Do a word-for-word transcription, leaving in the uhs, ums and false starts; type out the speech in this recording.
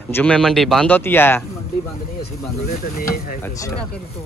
जुम्मे मंडी बंद होती है? मंडी बंद नहीं, ਅਸੀਂ बंद। अच्छा।